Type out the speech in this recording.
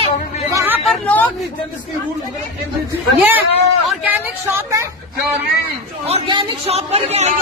वहां पर लोग, ये ऑर्गेनिक शॉप है, ऑर्गेनिक शॉप पर ये।